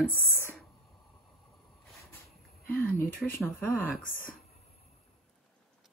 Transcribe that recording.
And nutritional facts.